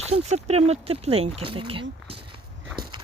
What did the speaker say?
Сонце прямо тепленьке таке.